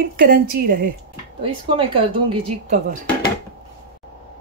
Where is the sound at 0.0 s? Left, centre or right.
Right.